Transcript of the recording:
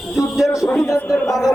যুদ্ধের শহীদদের বাজার।